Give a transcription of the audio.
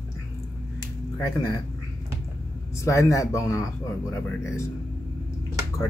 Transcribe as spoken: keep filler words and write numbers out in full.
Cracking that. Sliding that bone off or whatever it is.